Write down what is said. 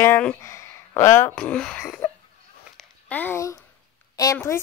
And, well, bye. And please.